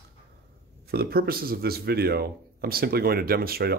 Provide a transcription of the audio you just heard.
For the purposes of this video, I'm simply going to demonstrate